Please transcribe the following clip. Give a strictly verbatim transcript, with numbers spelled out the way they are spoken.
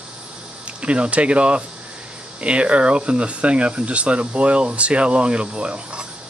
You know, take it off or open the thing up and just let it boil and see how long it'll boil.